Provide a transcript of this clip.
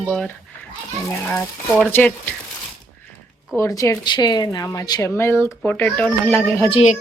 અને આ કોર્જેટ છે ને આમાં છે મિલ્ક, પોટેટો. મને લાગે હજી એક.